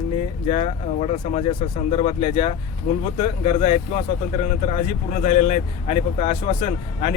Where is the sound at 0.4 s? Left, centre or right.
Left.